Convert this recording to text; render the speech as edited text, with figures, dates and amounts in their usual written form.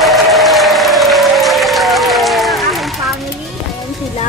Ang aking family, ayan sila.